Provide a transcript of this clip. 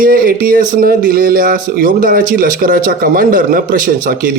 ATSनं दिलेल्या योगदानाची लष्कराच्या कमांडरनं प्रशंसा केली.